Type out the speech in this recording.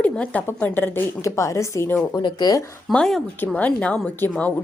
எப்படிமா தப்பு பண்றது? இங்க பாரு சீனு, உனக்கு மாயா முக்கியமா நான் முக்கியமா?